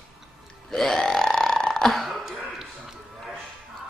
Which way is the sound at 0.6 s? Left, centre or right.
Centre.